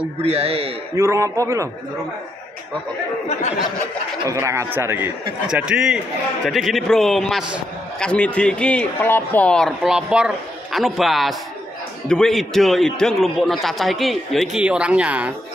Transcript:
Mburi ae. Nyurung apa kuwi lho? Nyurung rokok. Oh, kurang ajar iki. Jadi gini, Bro, Mas Kasmidi iki pelopor, pelopor anu Bas. Duwe ide, ide nglumpukno cacah iki ya iki orangnya.